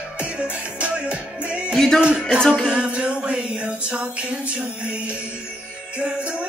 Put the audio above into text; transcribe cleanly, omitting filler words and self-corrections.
You don't, it's okay. I love the way you're talking to me. Girl, the